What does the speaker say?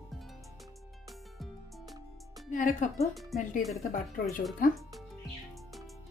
ഇനി അര cup melt ചെയ്തെടുത്ത ബട്ടർ ഒഴിച്ചു കൊടുക്കാം.